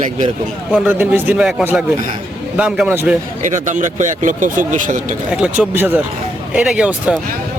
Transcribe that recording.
লাগবে এরকম। 15 দিন, 20 দিন বা এক মাস লাগবে। হ্যাঁ। দাম কেমন আসবে? এটার দাম রাখবো 1,24,000 টাকা। 1,24,000। এটা কি অবস্থা?